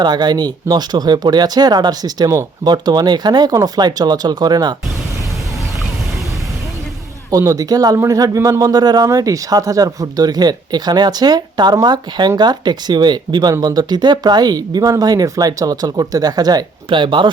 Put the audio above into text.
আগায়নি। নষ্ট হয়ে পড়ে আছে রাডার সিস্টেমও। বর্তমানে এখানে কোনো ফ্লাইট চলাচল করে না। অন্যদিকে লালমনিরহাট বিমানবন্দরের রানওয়েটি ৭,০০০ ফুট দৈর্ঘ্যের। এখানে আছে টারমাক, হ্যাঙ্গার, ট্যাক্সিওয়ে। বিমানবন্দরটিতে প্রায়ই বিমান বাহিনীর ফ্লাইট চলাচল করতে দেখা যায়। প্রায় ১২০০